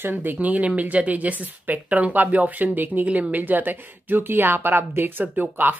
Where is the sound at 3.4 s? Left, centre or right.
Right.